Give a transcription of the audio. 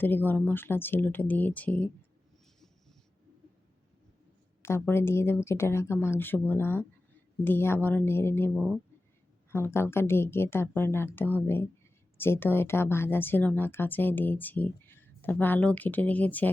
তৈরি গরম মশলা ছিল ওটা দিয়েছি। তারপরে দিয়ে দেবো কেটে রাখা মাংসগুলা, দিয়ে আবারও নেড়ে নেব হালকা হালকা ঢেকে তারপরে নাড়তে হবে, যেহেতু এটা ভাজা ছিল না, কাঁচাই দিয়েছি। তারপর আলু কেটে রেখেছি।